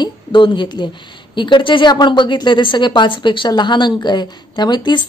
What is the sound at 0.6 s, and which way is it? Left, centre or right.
A woman's voice, left.